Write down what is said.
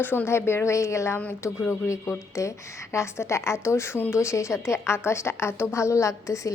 সন্ধ্যায় বের হয়ে গেলাম একটু ঘোরাঘুরি করতে। রাস্তাটা এত সুন্দর, সেই সাথে আকাশটা এত ভালো লাগতেছিল।